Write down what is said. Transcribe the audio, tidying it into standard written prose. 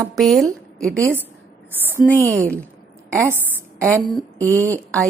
Pale, it is snail. SNAIL.